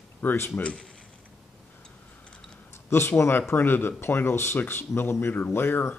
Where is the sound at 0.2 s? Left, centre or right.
Left.